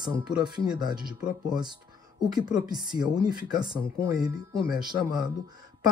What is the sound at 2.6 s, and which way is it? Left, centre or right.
Speech, centre.